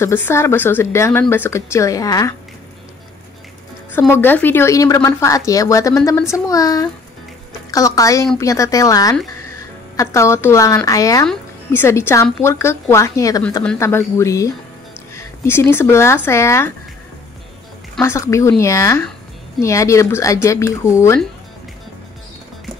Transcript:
Besar, bakso sedang, dan bakso kecil ya. Semoga video ini bermanfaat ya buat teman-teman semua. Kalau kalian yang punya tetelan atau tulangan ayam, bisa dicampur ke kuahnya ya teman-teman, tambah gurih. Di sini sebelah saya masak bihunnya. Nih ya, direbus aja bihun.